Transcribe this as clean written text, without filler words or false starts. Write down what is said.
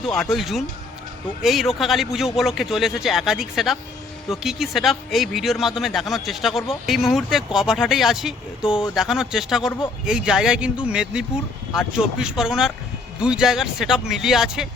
তো 8ই জুন, তো এই রক্ষাকালী পুজো উপলক্ষে চলে এসেছে একাধিক সেট। তো কী কী সেট এই ভিডিওর মাধ্যমে দেখানোর চেষ্টা করব। এই মুহূর্তে কপাটহাটেই আছি, তো দেখানোর চেষ্টা করব। এই জায়গায় কিন্তু মেদিনীপুর আর 24 পরগনার দুই জায়গার সেট মিলিয়ে আছে।